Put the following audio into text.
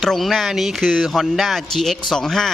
ตรงหน้านี้คือ Honda GX 25